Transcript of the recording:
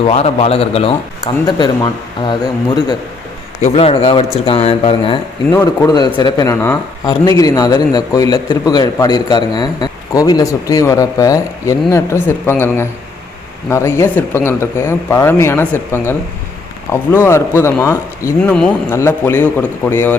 வார பாலகர்களும் கந்த பெருமான், அதாவது முருகர் எவ்வளோ அழகாக வடிச்சிருக்காங்க பாருங்கள். இன்னொரு கூடுதல் சிறப்பு என்னென்னா, அருணகிரிநாதர் இந்த கோயிலில் திருப்புகழ் பாடியிருக்காருங்க. கோவிலை சுற்றி வரப்ப எண்ணற்ற சிற்பங்கள்ங்க, நிறைய சிற்பங்கள் இருக்குது. பழமையான சிற்பங்கள், அவ்வளோ அற்புதமாக இன்னமும் நல்ல பொலிவு கொடுக்கக்கூடிய.